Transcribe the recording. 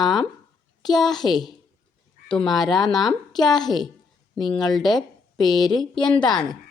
നാം ക്യാ ഹേ? തുമാരാ നാം ക്യാ ഹേ? നിങ്ങളുടെ പേര് എന്താണ്?